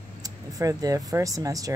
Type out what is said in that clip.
For the first semester,